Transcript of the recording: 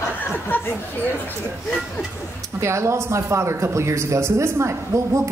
Okay, I lost my father a couple years ago, so this might, we'll